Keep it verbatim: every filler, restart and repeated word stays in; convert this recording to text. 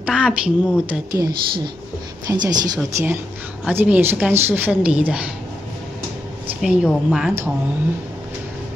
大屏幕的电视，看一下洗手间，啊，这边也是干湿分离的，这边有马桶。